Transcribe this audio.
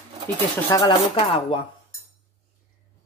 Y que se os haga la boca agua.